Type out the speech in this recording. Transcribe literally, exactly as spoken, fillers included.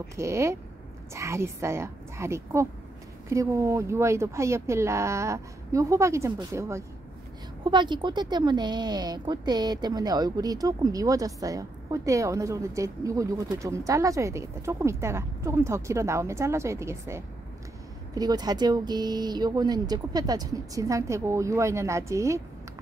이렇게 잘 있어요. 잘 있고, 그리고 요 아이도 파이어펠라. 요 호박이 좀 보세요. 호박이. 호박이 꽃대 때문에, 꽃대 때문에 얼굴이 조금 미워졌어요. 꽃대 어느 정도 이제 요거, 요것도 좀 잘라줘야 되겠다. 조금 있다가 조금 더 길어 나오면 잘라줘야 되겠어요. 그리고 자제옥이 요거는 이제 꽃폈다 진 상태고, 요 아이는 아직.